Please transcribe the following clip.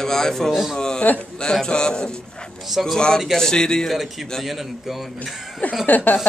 Have iPhone or laptop and go out Somebody in the city gotta keep the internet going.